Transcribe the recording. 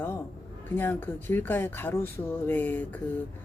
그냥 그 길가에 가로수 왜 그